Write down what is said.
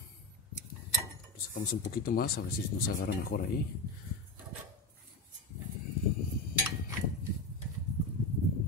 Lo sacamos un poquito más, a ver si nos agarra mejor ahí.